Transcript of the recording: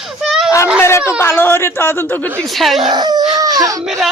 আমরা একটু ভালো করে তদন্ত করতে চাই। আমরা।